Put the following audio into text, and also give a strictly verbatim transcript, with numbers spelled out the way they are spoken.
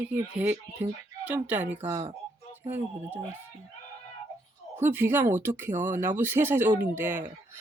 이게 백, 백 점짜리가 생각보다 적었어요. 그 비교하면 어떡해요. 나보다 세 살 어린데.